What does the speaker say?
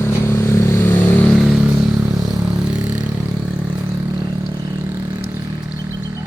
(no speech)